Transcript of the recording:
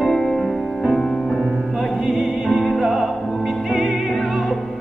Mahirap bumitiw.